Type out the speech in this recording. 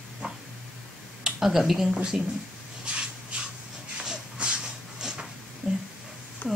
Agak bikin pusing. Ya.